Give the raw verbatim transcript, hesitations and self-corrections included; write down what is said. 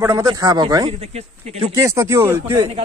मात्रै थाहा भएको है। त्यो केस त त्यो त्यो।